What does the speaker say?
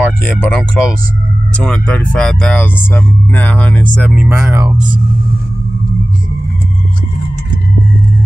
Mark yet, but I'm close. 235,970 miles.